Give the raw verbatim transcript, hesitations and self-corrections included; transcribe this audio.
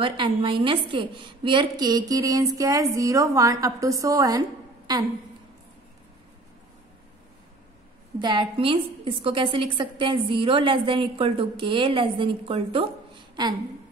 N minus k, where k की range क्या है zero one up to so n n. That means इसको कैसे लिख सकते हैं, zero less than equal to k less than equal to n.